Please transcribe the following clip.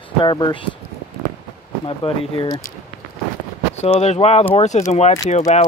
Starburst, my buddy here. So there's wild horses in Waipio Valley.